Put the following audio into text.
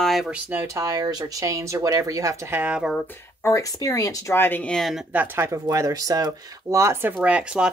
Or snow tires or chains or whatever you have to have, or experience driving in that type of weather. So lots of wrecks, lots.